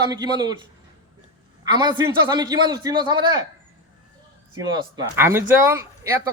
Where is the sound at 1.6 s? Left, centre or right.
Centre.